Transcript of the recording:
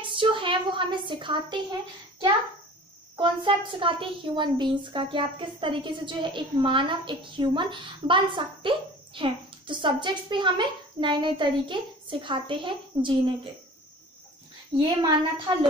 जो है वो हमें सिखाते हैं क्या कॉन्सेप्ट सिखाते हैं ह्यूमन बीइंग्स का, कि आप किस तरीके से जो है एक मानव, एक ह्यूमन बन सकते हैं। तो सब्जेक्ट्स भी हमें नए नए तरीके सिखाते हैं जीने के। ये मानना था।